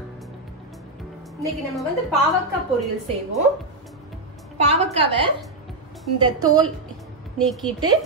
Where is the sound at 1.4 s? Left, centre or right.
Centre.